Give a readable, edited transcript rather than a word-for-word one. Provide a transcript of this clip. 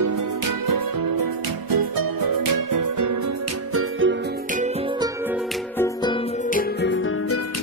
(no speech)